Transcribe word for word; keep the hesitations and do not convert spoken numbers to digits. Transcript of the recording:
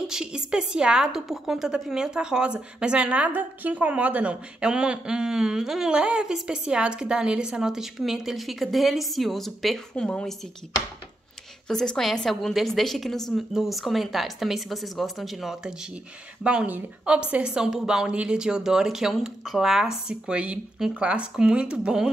Especiado por conta da pimenta rosa, mas não é nada que incomoda, não. É uma, um, um leve especiado que dá nele essa nota de pimenta, ele fica delicioso, perfumão esse aqui. Se vocês conhecem algum deles, deixa aqui nos, nos comentários também se vocês gostam de nota de baunilha. Obsessão por Baunilha de Eudora, que é um clássico aí, um clássico muito bom.